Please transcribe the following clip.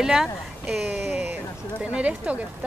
Tener esto que está.